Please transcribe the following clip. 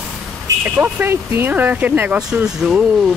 É confeitinho, aquele negócio chuchu,